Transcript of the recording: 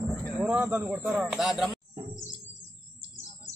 దాన్ని కొడతారా?